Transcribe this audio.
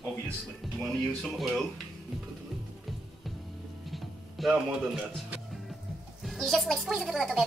Obviously. You want to use some oil. You put a little bit. Yeah, more than that. You just like squeeze it a little bit.